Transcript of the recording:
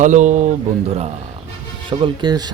Hello বন্ধুরা, সকলকে।